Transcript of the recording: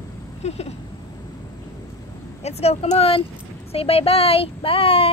Let's go, come on. Say bye-bye. Bye.